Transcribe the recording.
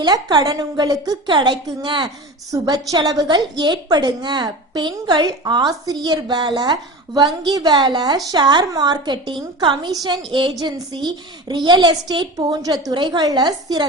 கடன் உங்களுக்கு கிடைக்குங்க. சுப செலவுகள் ஏற்படுங்க. பெண்கள் ஆசிரியர் வேலை, வங்கி வேலை, share marketing, commission agency, real estate போன்ற துறைகள்ல சிறந்த.